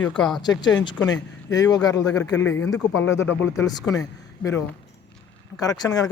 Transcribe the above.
యొక్క చెక్ చేయించుకుని ఏఈఓ గారి దగ్గరికి వెళ్ళి ఎందుకు పడలేదో డబ్బులు తెలుసుకుని మీరు కరెక్షన్ కనుక.